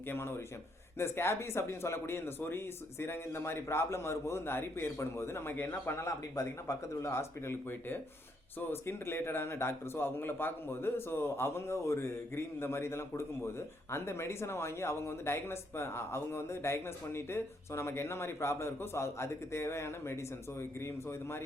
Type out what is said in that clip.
முக்கியமான ஒரு விஷயம். இந்த ஸ்கேபிஸ் அப்படின்னு சொல்லக்கூடிய இந்த சொறி சிரங்கு இந்த மாதிரி ப்ராப்ளம் வரும்போது, இந்த அரிப்பு ஏற்படும் போது நமக்கு என்ன பண்ணலாம் அப்படின்னு பார்த்தீங்கன்னா, பக்கத்தில் உள்ள ஹாஸ்பிட்டலுக்கு போயிட்டு ஸோ ஸ்கின் ரிலேட்டடான டாக்டர், ஸோ அவங்கள பார்க்கும்போது ஸோ அவங்க ஒரு க்ரீம் இந்த மாதிரி இதெல்லாம் கொடுக்கும்போது அந்த மெடிசனை வாங்கி அவங்க வந்து டயக்னோஸ் பண்ணிட்டு ஸோ நமக்கு என்ன மாதிரி ப்ராப்ளம் இருக்கோ ஸோ அதுக்கு தேவையான medicine, so cream, so இது மாதிரி.